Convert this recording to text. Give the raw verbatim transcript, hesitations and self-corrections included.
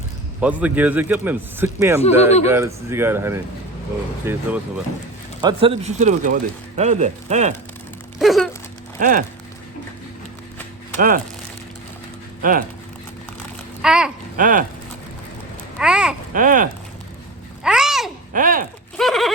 Fazla da gevezelik yapmayalım. Sıkmayalım da gari sizi gari hani. O şey sabah sabah. Hadi sen de bir şey söyle bakalım hadi. Hadi. He. He. He. He. E. He. E. He. E. He.